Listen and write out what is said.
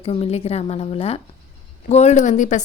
Milligram அளவில். Gold வந்து இப்போ.